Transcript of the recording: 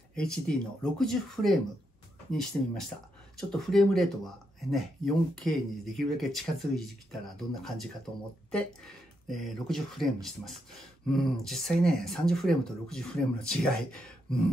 HD の60フレームにしてみました。ちょっとフレームレートはね、4K にできるだけ近づいてきたらどんな感じかと思って、60フレームにしてます。うん、実際ね、30フレームと60フレームの違い、うん。